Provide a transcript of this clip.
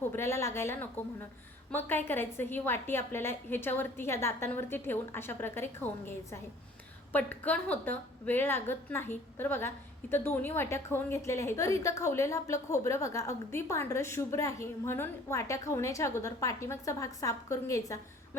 खोबऱ्याला लागायला नको म्हणून. मग काय करायचं, ही वाटी आपल्याला ह्याच्यावरती ह्या दातांवरती ठेवून अशा प्रकारे खवून घ्यायचं आहे. पटकन होतं, वेळ लागत नाही. तर बघा इथं दोन्ही वाट्या खवून घेतलेल्या आहेत. तर इथं खवलेलं आपलं खोबरं बघा अगदी पांढरं शुभ्र आहे. म्हणून वाट्या खवण्याच्या अगोदर पाठीमागचा भाग साफ करून घ्यायचा.